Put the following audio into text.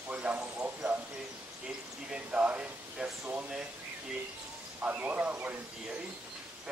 Vogliamo proprio anche diventare persone che adorano volentieri.